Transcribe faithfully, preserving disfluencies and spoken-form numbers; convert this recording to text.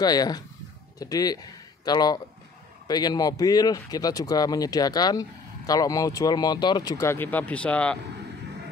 Ya. Jadi kalau pengen mobil kita juga menyediakan, kalau mau jual motor juga kita bisa.